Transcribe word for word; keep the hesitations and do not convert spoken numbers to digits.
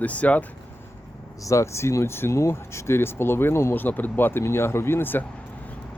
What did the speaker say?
За акційну ціну чотири з половиною можна придбати Мініагро Вінниця.